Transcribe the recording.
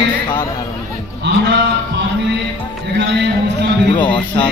অসাধারণ কিন্তু, পুরো অসাধারণ।